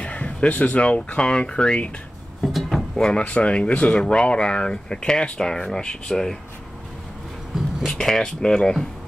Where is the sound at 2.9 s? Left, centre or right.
Centre.